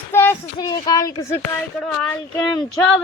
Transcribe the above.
સત શ્રી અકાલ, કસકાય કડો હાલ, કેમ છો?